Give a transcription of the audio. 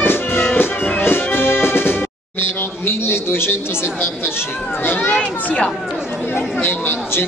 Numero 1275. Silenzio! È una.